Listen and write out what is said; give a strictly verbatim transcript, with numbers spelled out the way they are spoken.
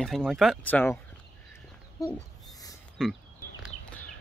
Anything like that, so, ooh. Hmm.